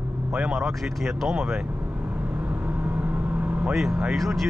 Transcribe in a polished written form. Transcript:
Olha a Amarok, o jeito que retoma, velho. Olha aí, judia.